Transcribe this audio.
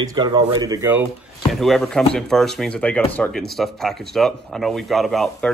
Got it all ready to go, and whoever comes in first means that they got to start getting stuff packaged up. I know we've got about 30.